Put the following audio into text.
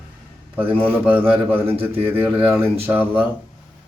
13, 14, 15 തീയതികളിലാണ് ഇൻഷാ അള്ളാ.